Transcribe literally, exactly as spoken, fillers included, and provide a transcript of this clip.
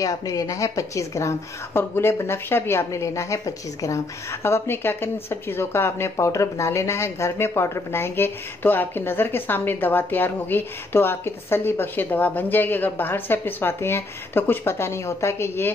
आपने लेना है पच्चीस ग्राम और गुले बनफ्शा भी आपने लेना है पच्चीस ग्राम। अब आपने क्या करना, इन सब चीज़ों का आपने पाउडर बना लेना है। घर में पाउडर बनाएंगे तो आपकी नज़र के सामने दवा तैयार होगी, तो आपकी तसल्ली बख्श दवा बन जाएगी। अगर बाहर से आप पिसवाते हैं तो कुछ पता नहीं होता कि ये।